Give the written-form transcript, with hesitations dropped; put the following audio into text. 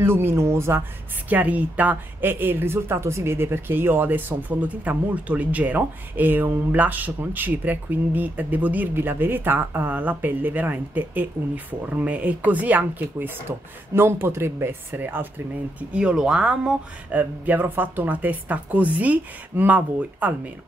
Luminosa, schiarita, e il risultato si vede perché io ho adesso un fondotinta molto leggero e un blush con cipria, quindi devo dirvi la verità, la pelle veramente è uniforme e così anche questo non potrebbe essere altrimenti. Io lo amo, vi avrò fatto una testa così, ma voi almeno.